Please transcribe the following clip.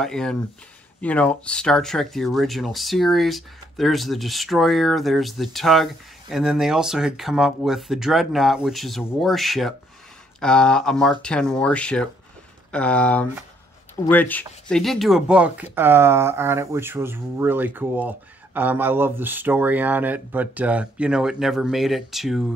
In, you know, Star Trek, the original series. There's the Destroyer, there's the Tug, and then they also had come up with the Dreadnot, which is a warship, a Mark 10 warship, which they did do a book on it, which was really cool. I love the story on it, but, you know, it never made it to